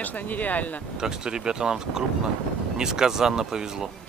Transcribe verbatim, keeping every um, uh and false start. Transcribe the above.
Конечно, нереально. Так что, ребята, нам крупно, несказанно повезло.